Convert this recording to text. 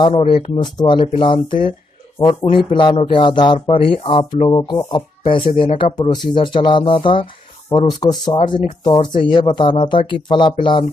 और एक मुश्त वाले प्लान थे और उन्हीं प्लानों के आधार पर ही आप लोगों को अब पैसे देने का प्रोसीजर चलाना था और उसको सार्वजनिक तौर से ये बताना था कि फला प्लान।